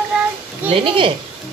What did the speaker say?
लेने के?